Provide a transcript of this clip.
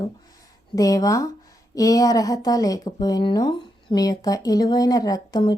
దేవా, ఏ అర్హత లేకపోయినను మీ యొక్క ఇలువైన రక్తము.